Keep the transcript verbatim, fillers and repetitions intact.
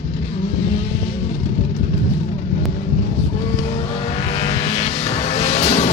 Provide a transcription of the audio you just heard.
(no speech)